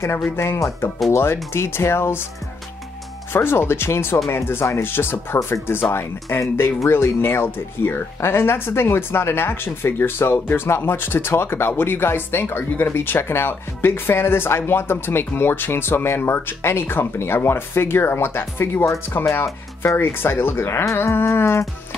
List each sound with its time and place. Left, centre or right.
0.6 s speech: left
3.3 s speech: left
19.1 s speech: left
20.0 s speech: left